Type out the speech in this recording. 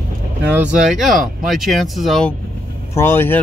And I was like, oh, my chances, I'll probably hit.